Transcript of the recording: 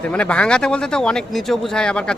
মানে ভাঙাতে বলতে তো অনেক নিচেও বোঝায়, আবার।